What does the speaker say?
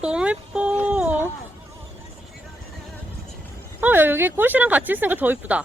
너무 예뻐. 야, 여기 꽃이랑 같이 있으니까 더 예쁘다.